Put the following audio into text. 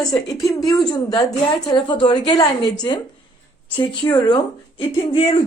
Arkadaşlar ipin bir ucunda diğer tarafa doğru gel anneciğim. Çekiyorum. İpin diğer